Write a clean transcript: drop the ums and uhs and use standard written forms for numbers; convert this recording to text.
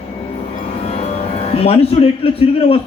మనుషుడు ఎట్లు చిరిగిన.